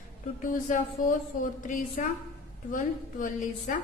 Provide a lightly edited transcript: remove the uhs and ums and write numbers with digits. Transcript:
2 2s are 4, 4 3s are 12, 12 is